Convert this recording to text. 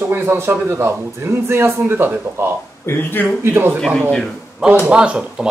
職人さんと喋ってたらもう全然休んでたでとか。え、いてる？いてます。いてるいてる。マンションとか泊ま